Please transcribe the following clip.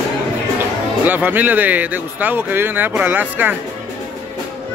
La familia de Gustavo que viven allá por Alaska.